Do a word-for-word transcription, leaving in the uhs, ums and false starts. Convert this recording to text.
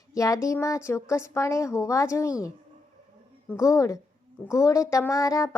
યાદીમાં ચોક્કસપણે હોવા જોઈએ. ગોળ. ગોળ તમારા.